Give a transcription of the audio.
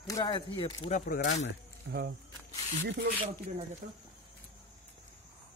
पूरा अथी है, पूरा प्रोग्राम है। हाँ, जीप लोड करो तिरंगा के तो।